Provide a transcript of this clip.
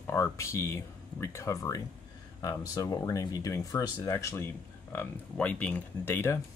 RP recovery. So what we're going to be doing first is actually wiping data.